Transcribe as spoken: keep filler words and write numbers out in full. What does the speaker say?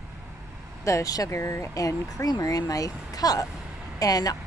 the sugar and creamer in my cup. And